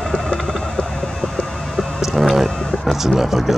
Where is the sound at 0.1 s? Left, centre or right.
Left.